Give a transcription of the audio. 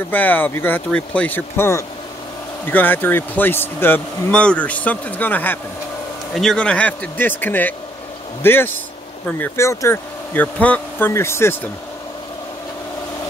Valve, you're gonna have to replace your pump. You're gonna have to replace the motor. Something's gonna happen. And you're gonna have to disconnect this from your filter, your pump from your system.